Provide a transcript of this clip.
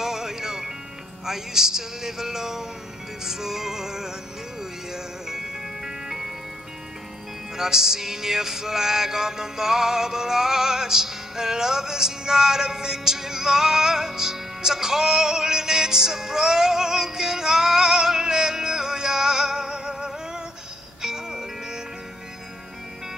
You know, I used to live alone before I knew you. And I've seen your flag on the marble arch. And love is not a victory march. It's a cold and it's a broken hallelujah. Hallelujah.